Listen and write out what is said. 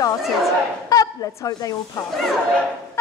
Started. Let's hope they all pass.